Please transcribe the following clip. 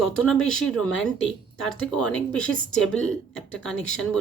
যত না বেশি রোম্যান্টিক, তার থেকেও অনেক বেশি স্টেবল একটা কানেকশান।